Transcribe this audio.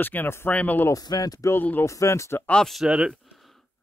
Just going to frame a little fence, build a little fence to offset it.